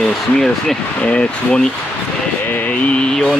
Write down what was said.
炭がですね、壺に、いいよう